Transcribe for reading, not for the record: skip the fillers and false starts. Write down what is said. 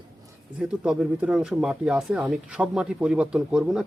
যেহেতু টবের ভিতরের অংশ মাটি আছে, আমি সব মাটি পরিবর্তন করব না।